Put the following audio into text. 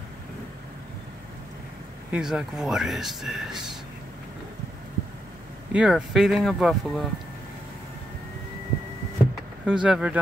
He's like, what is this? You are feeding a buffalo. Who's ever done